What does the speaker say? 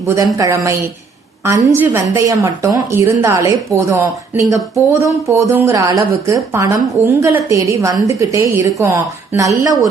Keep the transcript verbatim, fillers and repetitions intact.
புதன்கிழமை அஞ்சு வெந்தயம் மட்டும் இருந்தாலே போதும். நீங்க போதும் போதுங்கிற அளவுக்கு பணம் உங்களை தேடி வந்துகிட்டே இருக்கும். நல்ல ஒரு.